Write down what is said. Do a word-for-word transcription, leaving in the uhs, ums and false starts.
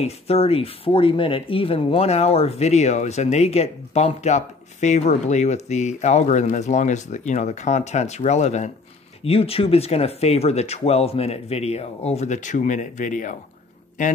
thirty, forty minute, even one hour videos, and they get bumped up favorably with the algorithm as long as the, you know, the content's relevant. YouTube is gonna favor the twelve minute video over the two minute video. And